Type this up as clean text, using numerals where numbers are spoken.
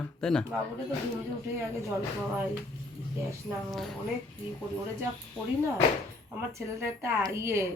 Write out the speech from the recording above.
তাই না? বাবুরে তো ঘুম থেকে উঠেই আগে জল খাওয়াই, গ্যাস না হয়, অনেক ইয়ে করি, ওরে যা করি না। আমার ছেলেটা একটা ইয়ে।